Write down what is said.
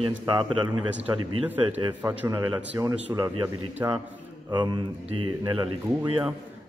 Jens Pape dall'Università di Bielefeld e faccio una relazione sulla viabilità nella Liguria.